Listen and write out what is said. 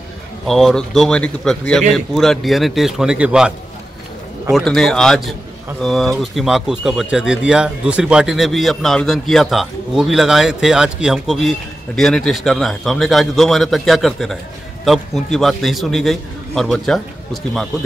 और 2 महीने की प्रक्रिया में पूरा डीएनए टेस्ट होने के बाद कोर्ट ने आज उसकी मां को उसका बच्चा दे दिया। दूसरी पार्टी ने भी अपना आवेदन किया था, वो भी लगाए थे आज कि हमको भी डीएनए टेस्ट करना है। तो हमने कहा कि 2 महीने तक क्या करते रहे, तब उनकी बात नहीं सुनी गई और बच्चा उसकी मां को।